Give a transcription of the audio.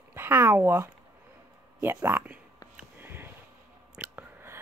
Power. Yep, that.